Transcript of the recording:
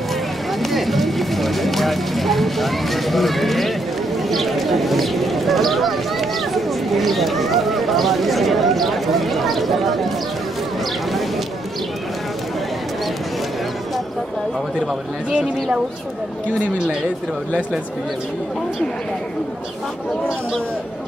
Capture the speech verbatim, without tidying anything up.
बाबा तेरे बाबा ये नहीं मिला उसको। क्यों नहीं मिलना है तेरे बाबा? Less less free है भाई।